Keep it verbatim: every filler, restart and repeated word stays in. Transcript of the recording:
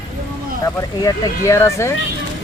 তারপর এই একটা গিয়ার আছে।